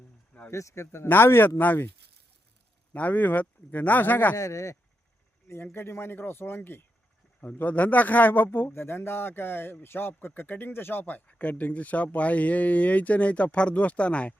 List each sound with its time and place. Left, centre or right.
0.5 s speech: left
2.9 s speech: left
4.4 s speech: left
5.7 s speech: left